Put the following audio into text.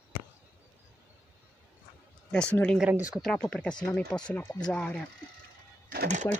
Adesso non li ingrandisco troppo perché sennò mi possono accusare di qualcosa.